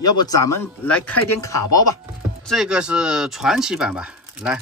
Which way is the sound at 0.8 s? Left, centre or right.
Centre.